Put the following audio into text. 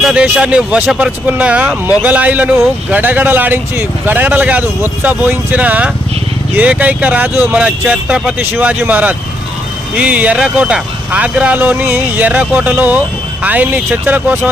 భారతదేశాన్ని వశపరుచుకున్న మొఘలాయులను గడగడలాడించి, గడగడలు కాదు ఉచ్చబోయించిన ఏకైక రాజు మన ఛత్రపతి శివాజీ మహారాజ్. ఈ ఎర్రకోట, ఆగ్రాలోని ఎర్రకోటలో ఆయన్ని చర్చల కోసం.